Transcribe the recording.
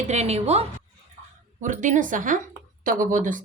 ಇದ್ದರೆ ನೀವು ಹುರ್ದಿನೂ ಸಹ ತೊಗೋಬೋದು.